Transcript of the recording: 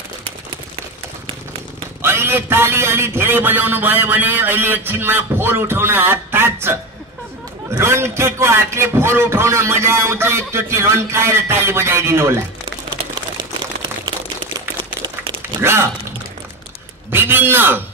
अहिले ताली अलि धेरै बजाउनु भयो भने अहिले एकछिनमा फोहोर उठाउन हात तात्छ। रन्केको हातले फोहोर उठाउन मजा आउँछ, एकचोटि रन्काएर ताली बजाइदिनु होला। र विभिन्न।